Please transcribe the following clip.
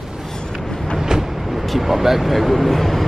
I'm going to keep my backpack with me.